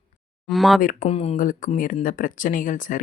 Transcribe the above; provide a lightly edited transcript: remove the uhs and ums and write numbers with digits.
அம்மாவிற்கும் உங்களுக்கும் இருந்த பிரச்சனைகள் சரி.